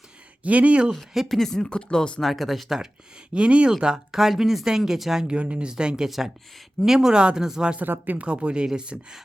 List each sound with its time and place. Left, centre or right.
0.4 s speech: right
1.3 s speech: centre
1.6 s speech: left
2.2 s speech: centre
3.3 s speech: right; by 5.2 s centre
5.3 s speech: right
6.1 s speech: centre; by 7.4 s right
7.8 s speech: right
8.2 s speech: right